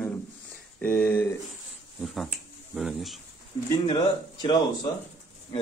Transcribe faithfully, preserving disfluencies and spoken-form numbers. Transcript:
Ee, İrfan böyle geç. bin lira kira olsa.